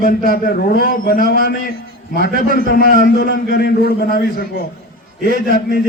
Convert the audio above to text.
બનતા તે રોડો બનાવવાની માટે પણ તમારે આંદોલન કરીને રોડ બનાવી શકો. એ જાતની.